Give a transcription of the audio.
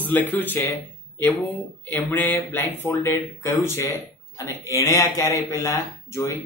લખ્યું છે એવું એમણે બ્લાઇન્ડ ફોલ્ડેડ કહ્યું છે અને એણે આ ક્યારેય પહેલા જોઈ.